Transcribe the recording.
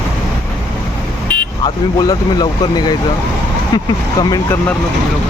आता तुम्ही बोलला तुम्ही लवकर निघायचं, कमेंट करणार ना तुम्ही लोक.